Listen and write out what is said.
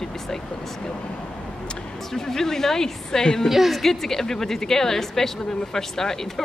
Should be cycle to school. It's really nice. It's good to get everybody together, especially when we first started. There